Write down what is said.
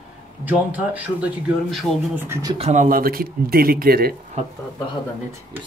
Conta şuradaki görmüş olduğunuz küçük kanallardaki delikleri, hatta daha da net.